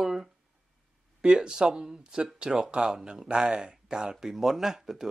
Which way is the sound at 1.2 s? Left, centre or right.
Right.